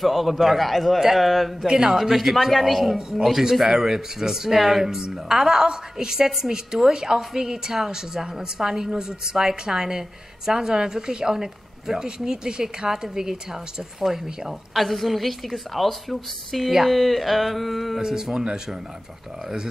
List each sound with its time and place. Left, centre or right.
0.0 s a woman's voice: centre
14.8 s a woman's voice: centre
18.0 s a woman's voice: centre